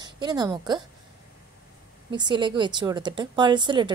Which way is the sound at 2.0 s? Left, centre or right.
Centre.